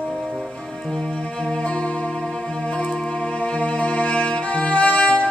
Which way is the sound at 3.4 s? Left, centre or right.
Left.